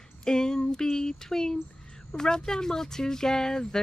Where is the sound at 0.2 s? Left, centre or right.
Centre.